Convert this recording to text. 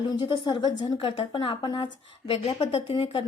लोणची तर सर्वच जण करतात, पण आपण आज वेगळ्या पद्धतीने करणार.